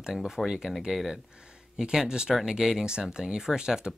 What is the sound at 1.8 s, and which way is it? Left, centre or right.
Speech, centre.